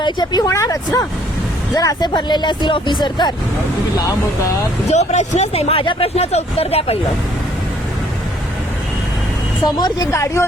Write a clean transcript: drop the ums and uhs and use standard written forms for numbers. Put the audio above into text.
गळचेपी होणारच ना, जर असे भरलेले असतील ऑफिसर तर. तुम्ही लांब होता. जो प्रश्नच नाही, माझ्या प्रश्नाचं उत्तर द्या पहिलं. समोर जे गाडी.